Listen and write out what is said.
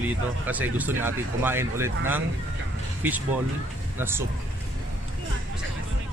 Dito kasi gusto ni ate kumain ulit ng fishball na soup.